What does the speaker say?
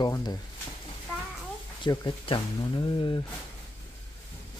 Con rồi chưa cái chầm nó nữa.